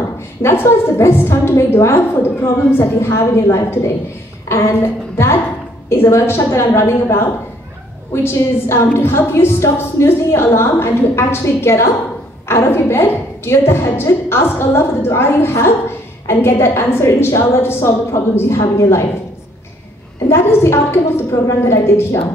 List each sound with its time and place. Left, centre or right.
0.4 s a woman's voice: left
20.2 s a woman's voice: left